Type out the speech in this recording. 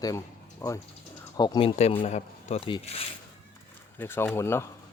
เต็ม โอ้ย6 มิลเต็มนะครับ ตัวที เลขสองหุ่นเนาะ